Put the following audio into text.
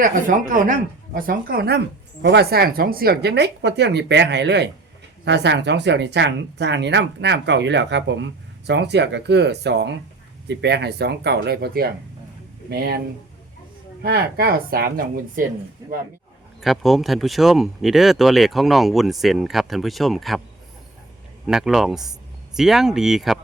เอา29นำเอา29นำเพราะว่าสร้างสองเสือกจังได๋พอเที่ยงนี่แปลให้เลย ถ้าสร้างสองเสือกนี่สร้างนี่น้ำเก่าอยู่แล้วครับ ผมสองเสือกก็คือสองที่แปลให้29เลยพอเที่ยง แมน593น้องวุ้นเส้นว่า ครับผมท่านผู้ชมนี่เด้อตัวเลขของน้องวุ้นเส้นครับท่านผู้ชมครับ นักร้องเสียงดีครับ